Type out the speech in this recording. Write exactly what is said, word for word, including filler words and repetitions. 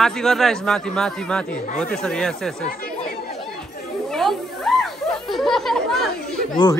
माथि गरेर आइस, माथि माथि माथि हो त्यसरी। Yes yes yes. ओ।